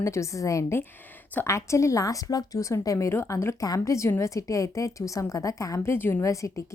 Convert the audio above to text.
చూసేసేయండి. So actually last vlog చూసుంటే మీరు అందులో క్యాంబ్రిడ్జ్ యూనివర్సిటీ అయితే చూసాం కదా. క్యాంబ్రిడ్జ్ యూనివర్సిటీకి.